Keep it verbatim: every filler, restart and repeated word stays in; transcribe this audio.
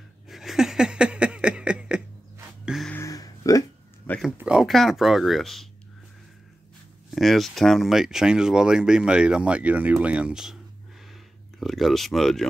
See? Making all kind of progress. Yeah, it's time to make changes while they can be made. I might get a new lens 'cause it got a smudge on.